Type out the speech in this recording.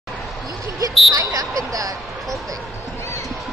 You can get tied up in the clothing.